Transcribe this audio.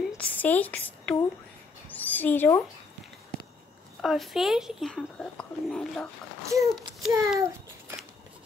620 और फिर यहाँ का खोलना है लॉक।